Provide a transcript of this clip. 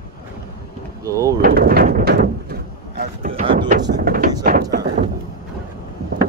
Go over it. I do it piece at a time.